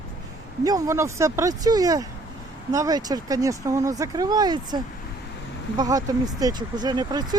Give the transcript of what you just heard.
Днем воно все працює, на вечір, звісно, воно закривається. Багато містечок вже не працює.